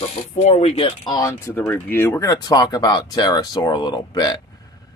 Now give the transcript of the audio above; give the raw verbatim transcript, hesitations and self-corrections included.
But before we get on to the review, we're gonna talk about Terrorsaur a little bit.